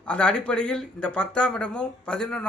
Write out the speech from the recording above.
அந்த அடிப்படையில் இந்த 10ஆம் இடமும் 11ஆம்.